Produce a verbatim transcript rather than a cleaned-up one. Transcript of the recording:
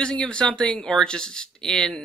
Using of something or just in.